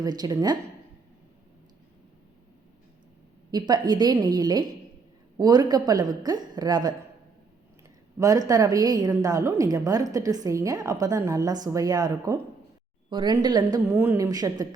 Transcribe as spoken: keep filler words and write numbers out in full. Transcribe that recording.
வச்சிடுங்க. இப்போ இதே நெய்யிலே ஒரு கப் அளவுக்கு ரவை, வறுத்த ரவையே இருந்தாலும் நீங்கள் வறுத்துட்டு செய்யுங்க, அப்போ தான் நல்லா சுவையாக இருக்கும். ஒரு ரெண்டுலேருந்து மூணு நிமிஷத்துக்கு.